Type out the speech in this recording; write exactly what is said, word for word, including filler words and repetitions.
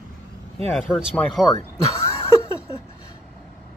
Yeah, it hurts my heart.